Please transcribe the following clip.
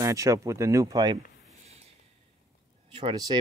Match up with the new pipe. Try to save.